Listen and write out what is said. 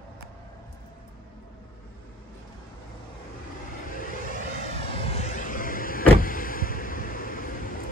(no speech)